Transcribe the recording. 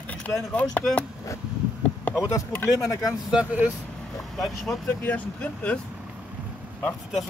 Die Steine rausstemmen. Aber das Problem an der ganzen Sache ist, da die Schwarzsecke ja schon drin ist, macht sich das